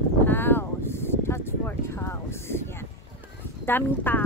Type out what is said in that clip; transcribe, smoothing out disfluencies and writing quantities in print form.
House. Chatsworth House. Yan. Daming tao.